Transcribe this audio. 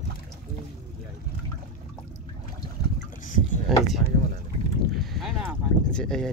এই যে।